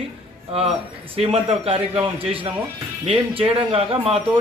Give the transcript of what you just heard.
శ్రీమంత కార్యక్రమం చేసినాము. మేము చేయడం కాక మాతో.